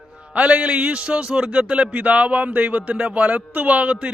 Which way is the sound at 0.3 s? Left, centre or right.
Right.